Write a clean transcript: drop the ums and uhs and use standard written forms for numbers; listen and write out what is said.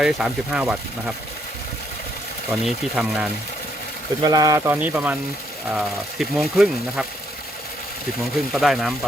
135 วัตต์นะครับ ตอนนี้ที่ทำงาน เป็นเวลาตอนนี้ประมาณ10โมงครึ่งนะครับ 10โมงครึ่งก็ได้น้ำ